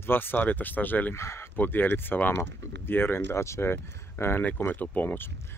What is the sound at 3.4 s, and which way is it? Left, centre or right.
Speech, left.